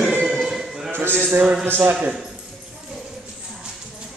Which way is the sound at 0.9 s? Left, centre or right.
Right.